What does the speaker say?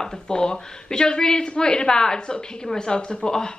Of the 4, which I was really disappointed about and sort of kicking myself because I thought, oh,